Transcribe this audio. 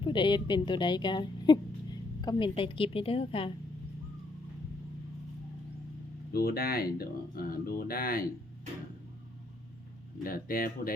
ผู้ใดเห็นเป็นตัวใดก็ คอมเมนต์ใต้คลิปได้เด้อค่ะ ดูได้ ดูได้ แล้วแต่ผู้ใด